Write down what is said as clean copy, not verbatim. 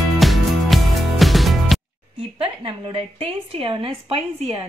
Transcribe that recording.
இப்போ நம்மளோட டேஸ்டியான ஸ்பைசியான